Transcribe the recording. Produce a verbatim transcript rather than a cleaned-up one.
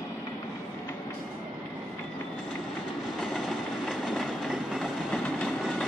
(no speech)